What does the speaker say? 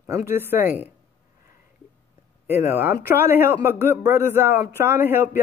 I'm just saying. You know, I'm trying to help my good brothers out. I'm trying to help.